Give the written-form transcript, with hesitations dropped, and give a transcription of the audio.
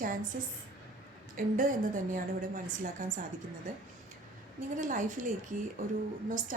Chances ഉണ്ട് എന്ന് തന്നെയാണ് ഇവിടെ മനസ്സിലാക്കാൻ സാധിക്കുന്നത്. നിങ്ങളുടെ ലൈഫിലേക്ക് ഒരു.